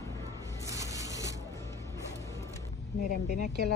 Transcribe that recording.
Miren, vine aquí a la